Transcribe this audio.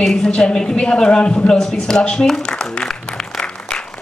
Ladies and gentlemen, could we have a round of applause, please, for Lakshmi?